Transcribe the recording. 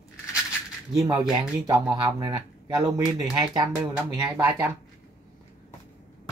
Viên màu vàng, viên tròn màu hồng này nè. Galomin thì 200, B15 12 300.